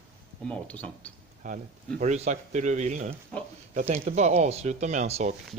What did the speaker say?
Och mat och sånt. Härligt. Har du sagt det du vill nu? Ja. Jag tänkte bara avsluta med en sak.